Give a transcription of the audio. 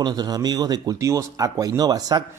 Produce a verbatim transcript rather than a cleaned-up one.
Nuestros amigos de Cultivos Aquainova S A C.